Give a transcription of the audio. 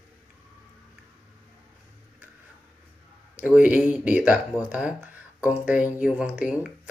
Quy y Địa Tạng Bồ Tát. Con tên Dương Văn Tiến.